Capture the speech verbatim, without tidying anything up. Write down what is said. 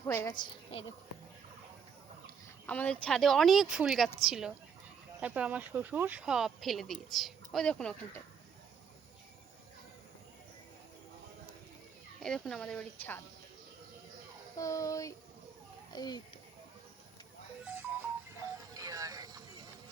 হয়ে গেছে। এই দেখুন, আমাদের ছাদে অনেক ফুল গাছ ছিল, তারপর আমার শ্বশুর সব ফেলে দিয়েছে। ওই দেখুন ওখানটায়, এই দেখুন আমাদের বাড়ির ছাদ, ওই এই তো।